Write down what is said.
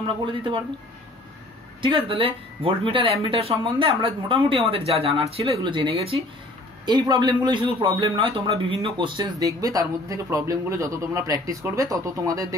তোমরা বলে দিতে পারবে। ঠিক আছে, তাহলে ভোল্টমিটার অ্যামমিটার সম্বন্ধে আমরা মোটামুটি আমাদের যা জানার ছিল এগুলো জেনে গেছি। এই প্রবলেমগুলোই শুধু প্রবলেম নয়, তোমরা বিভিন্ন কোশ্চেন্স দেখবে, তার মধ্যে থেকে প্রবলেমগুলো যত তোমরা প্র্যাকটিস করবে তত তোমাদের।